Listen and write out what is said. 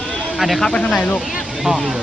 อ่ะเดี๋ยวเข้าไปข้างในลูกพ่อ